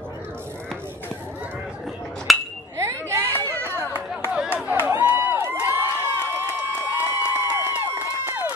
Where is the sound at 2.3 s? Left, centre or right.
Centre.